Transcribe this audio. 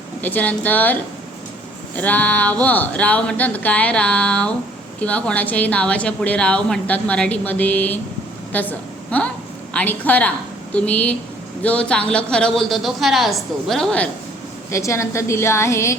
त्याच्यानंतर राव, राव म्हणतात काय राव, किंवा कोणाच्याही नावाच्या पुढे राव म्हणतात मराठीमध्ये तसं. आणि खरा, तुम्ही जो चांगलं खरं बोलतो तो खरा असतो, बरोबर. त्याच्यानंतर दिलं आहे.